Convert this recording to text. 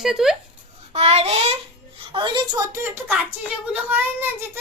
তুই? আরে ওই যে ছোট্ট ছোট্ট কাছে যেগুলো হয় না, যেটা।